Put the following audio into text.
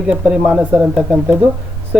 ಪರಿಮಾನಸರ್ ಅಂತಕ್ಕಂಥದ್ದು. ಸೊ.